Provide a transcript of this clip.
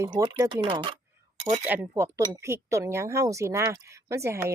หดเด้อพี่น้อง หดอันพวกต้นพริกต้นหยังเฮาสินะ มันสิให้